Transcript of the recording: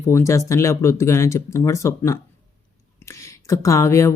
Phone చేస్తానులే అప్పుడు వద్దుగాని అని చెప్తాను అన్నమాట స్వప్న. ఇక కావ్య.